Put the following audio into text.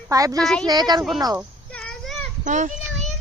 Pipe చూసి snake అనుకున్నావు.